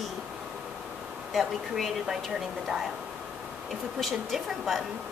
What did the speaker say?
That we created by turning the dial. If we push a different button,